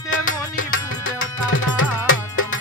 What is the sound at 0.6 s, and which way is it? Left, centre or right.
Tabla, left.